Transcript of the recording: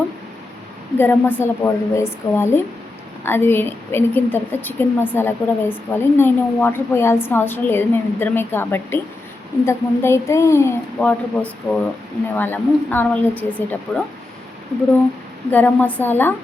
Garam masala powder వేసుకోవాలి. అది వెనికిన తర్వాత చికెన్ మసాలా కూడా వేసుకోవాలి. నేను వాటర్ పోయాల్సిన అవసరం లేదు, మేము ఇద్దరమే కాబట్టి. ఇంతకుముందు అయితే వాటర్ పోసుకునే వాళ్ళము నార్మల్గా చేసేటప్పుడు. ఇప్పుడు గరం మసాలా.